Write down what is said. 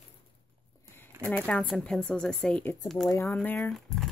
And I found some pencils that say It's a Boy on there.